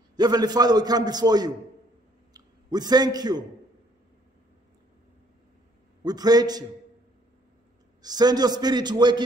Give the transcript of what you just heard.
Heavenly Father, we come before you. We thank you. We pray to you. Send your Spirit to work.